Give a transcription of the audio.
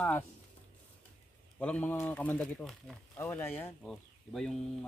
Ahas. Walang mga kamandag ito. Ayan. Ah, wala yan. Oh, iba yung